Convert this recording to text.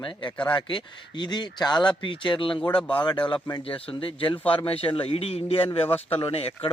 ఎకరాకి. ఇది చాలా ఫీచర్లను కూడా బాగా డెవలప్మెంట్ చేస్తుంది. జెల్ ఫార్మేషన్లో ఇది ఇండియన్ వ్యవస్థలోనే ఎక్కడ.